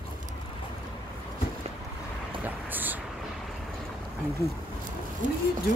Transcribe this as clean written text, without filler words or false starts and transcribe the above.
That's. What are you doing?